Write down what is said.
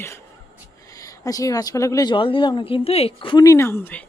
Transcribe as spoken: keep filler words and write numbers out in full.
আজকে গাছপালাগুলো জল দিলাম না, কিন্তু এক্ষুনি নামবে।